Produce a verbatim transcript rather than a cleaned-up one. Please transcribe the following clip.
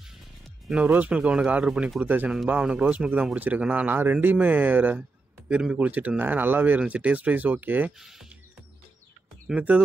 இன்னும் rose milk அவனுக்கு order பண்ணி கொடுத்தாச்சு நண்பா. அவனுக்கு ரோஸ் மில்க் தான் பிடிச்சிருக்குன்னா நான் ரெண்டையுமே விரும்பி குடிச்சிட்டு இருந்தேன். நல்லாவே இருந்துச்சு, taste wise okay. மித்தது.